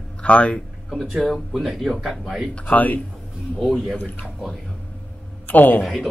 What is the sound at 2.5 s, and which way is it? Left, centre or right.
Speech, left.